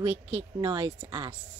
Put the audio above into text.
Recognize us.